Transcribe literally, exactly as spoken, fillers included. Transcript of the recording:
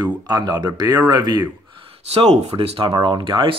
Another beer review. So for this time around, guys,